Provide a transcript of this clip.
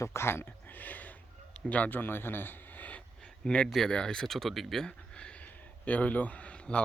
সব খায় না, যার জন্য এখানে নেট দিয়ে দেওয়া হয়েছে চতুর্দিক দিয়ে। এ হইল লাউ।